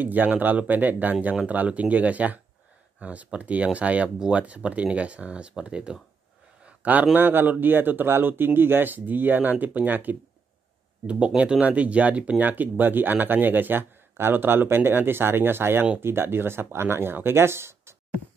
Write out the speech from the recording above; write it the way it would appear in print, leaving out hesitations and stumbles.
Jangan terlalu pendek dan jangan terlalu tinggi guys ya. Nah, seperti yang saya buat seperti ini guys. Nah, seperti itu. Karena kalau dia tuh terlalu tinggi guys, dia nanti penyakit deboknya itu nanti jadi penyakit bagi anakannya guys ya. Kalau terlalu pendek nanti sarinya sayang tidak diresap anaknya. Oke guys.